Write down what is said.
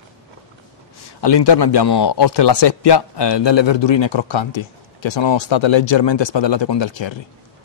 All'interno abbiamo, oltre la seppia, delle verdurine croccanti che sono state leggermente spadellate con del curry.